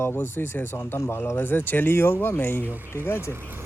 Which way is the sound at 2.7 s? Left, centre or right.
Right.